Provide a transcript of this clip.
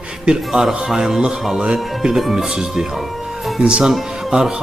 Bir arxayınlıq halı, bir də ümidsizlik halı. İnsan.